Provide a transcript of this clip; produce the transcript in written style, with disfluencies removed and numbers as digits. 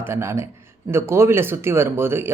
நான். இந்த கோவிலை சுற்றி வரும்போது.